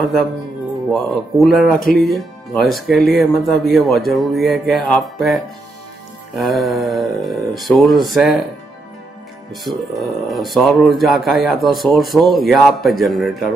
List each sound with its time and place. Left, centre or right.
0.0 s speech: centre
9.5 s speech: centre